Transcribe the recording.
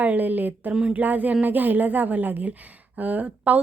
वाळलेले आहेत, तर म्हटलं आज यांना घ्यायला जावं लागेल. पाऊस.